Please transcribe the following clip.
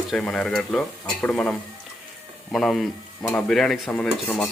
వచ్చాయి మన ఎర్రగడ్డలు. అప్పుడు మనం మన బిర్యానీకి సంబంధించిన.